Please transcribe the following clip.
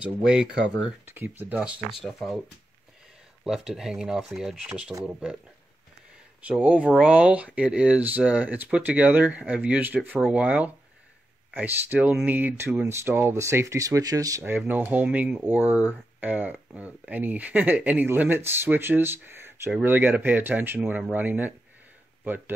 A way cover to keep the dust and stuff out. Left it hanging off the edge just a little bit. So overall, it's put together. I've used it for a while. I still need to install the safety switches. I have no homing or any limit switches, so I really got to pay attention when I'm running it. But